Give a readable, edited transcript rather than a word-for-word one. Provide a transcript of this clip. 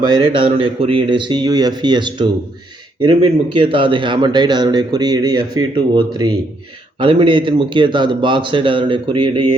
Pyrite, அதனுடைய குறியீடு CuFeS2. இரும்பின் முக்கிய தாது ஹேமடைட், அதனுடைய குறியீடு Fe2O3. அலுமினியத்தின் முக்கிய தாது பாக்சைட், அதனுடைய குறியீடு.